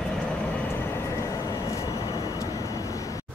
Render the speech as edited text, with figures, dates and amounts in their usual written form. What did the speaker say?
(no speech)